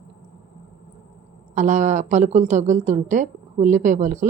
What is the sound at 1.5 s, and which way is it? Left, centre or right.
A woman's voice, right.